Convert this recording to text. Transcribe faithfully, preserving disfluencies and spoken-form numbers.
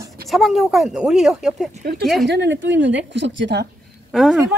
사방여우가 우리 옆- 옆에. 여기 또 예. 잠자는 애 또 있는데 구석지 다. 어.